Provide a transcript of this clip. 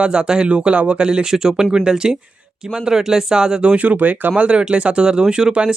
जात आहे. लोकल आवक आलेली 154 क्विंटलची. किमान दर भेटला आहे 6200 रुपये, कमाल दर भेटला आहे 7200 रुपये आणि.